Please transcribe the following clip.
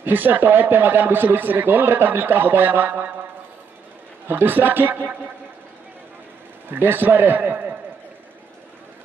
हिस्सा टॉय ते मजान बिसु बिसु गोल रे तंदिलका होबायना। दूसरा किक डेसबारे।